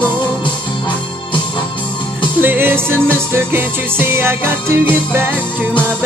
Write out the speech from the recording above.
Listen, mister, can't you see I got to get back to my